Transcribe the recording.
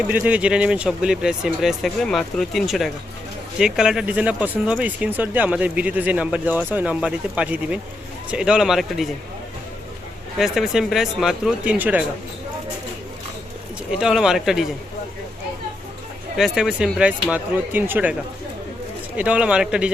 Video থেকে যেটা নেবেন সবগুলি price same price থাকবে, মাত্র 300 টাকা। যে কালারটা ডিজাইনটা পছন্দ হবে স্ক্রিনশট দিয়ে আমাদের ভিডিওতে যে নাম্বার দেওয়া আছে ওই নাম্বারটিতে পাঠিয়ে দিবেন। আচ্ছা, এটা হলো আরেকটা ডিজাইন, প্রাইস থাকবে সেম প্রাইস মাত্র 300 টাকা। এটা হলো আরেকটা ডিজাইন, প্রাইস থাকবে সেম প্রাইস মাত্র 300 টাকা। এটা হলো আরেকটা ডিজাইন।